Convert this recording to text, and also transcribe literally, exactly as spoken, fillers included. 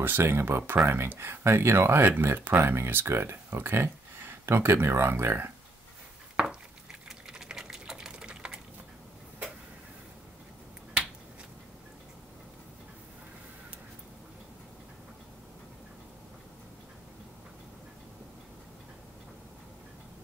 Were saying about priming. I, you know, I admit priming is good, okay? Don't get me wrong there.